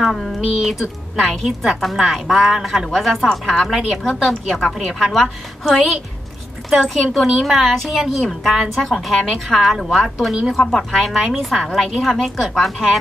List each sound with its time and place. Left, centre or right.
0.0 s a woman's voice: centre
3.3 s a woman's voice: centre
3.6 s a woman's voice: centre
6.9 s a woman's voice: centre